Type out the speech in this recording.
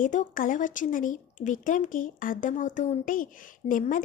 ఏదో కల వచ్చిందని విక్రమ్కి అర్థమవుతూ ఉంటే నెమ్మది.